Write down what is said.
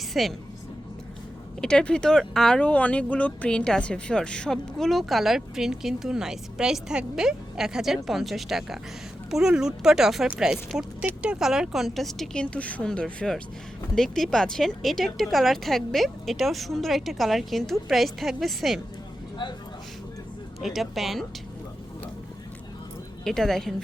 Same. এটার ভিতর আরও অনেকগুলো প্রিন্ট আছে ভিউয়ার, সবগুলো কালার প্রিন্ট কিন্তু নাইস। প্রাইস থাকবে 1050 টাকা, পুরো লুটপাট অফার প্রাইস। প্রত্যেকটা কালার কন্ট্রাস্টই কিন্তু সুন্দর ভিউয়ার্স, দেখতেই পাচ্ছেন। এটা একটা কালার থাকবে, এটাও সুন্দর একটা কালার কিন্তু, প্রাইস থাকবে সেম। এটা প্যান্ট, এটা দেখেন।